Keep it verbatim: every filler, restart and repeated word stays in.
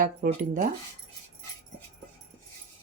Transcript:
ಫ್ರೂಟಿಂದ.